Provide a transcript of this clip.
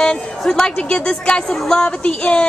Who'd like to give this guy some love at the end.